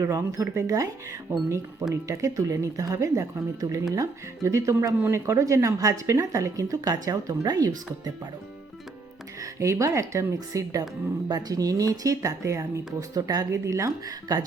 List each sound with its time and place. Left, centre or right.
0.0 s speech: right
9.4 s speech: right
11.3 s speech: right
13.5 s speech: right